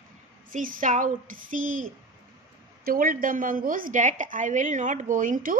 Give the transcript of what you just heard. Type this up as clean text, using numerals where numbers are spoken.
She told the mongoose that I will not going to